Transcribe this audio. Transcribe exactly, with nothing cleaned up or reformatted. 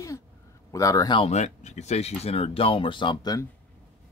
Without her helmet. You could say she's in her dome or something.